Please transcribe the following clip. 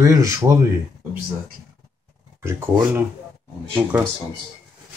Режешь воду ей? Обязательно. Прикольно. Ну-ка. Он еще на солнце.